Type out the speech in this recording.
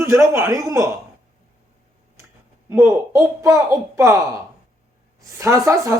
전화번호 아니구만. 뭐 오빠 오빠 4444.